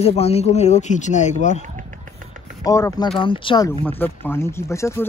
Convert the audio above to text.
पानी को मेरे को खींचना है एक बार और अपना काम चालू, मतलब पानी की बचत हो।